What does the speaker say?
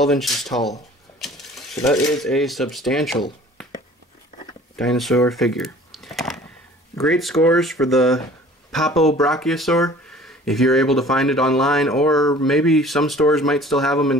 Inches tall. So that is a substantial dinosaur figure. Great scores for the Papo Brachiosaur. If you're able to find it online, or maybe some stores might still have them in